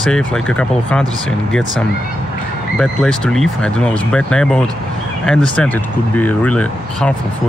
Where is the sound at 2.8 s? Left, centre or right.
Centre.